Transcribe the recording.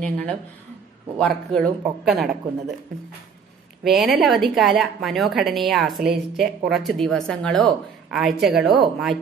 വർക്കുകളും ഒക്കെ നടക്കുന്നത്. വേനലവധിക്കാല മനോഘടനയെ ആശ്രയിച്ച് കുറച്ചു ദിവസങ്ങളോ ആഴ്ചകളോ.